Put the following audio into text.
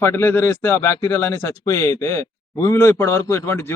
fertiliser వేస్తే ఆ బ్యాక్టీరియాలు అనేవి చచ్చిపోయి అయితే భూమిలో ఇప్పటి వరకు ఎటువంటి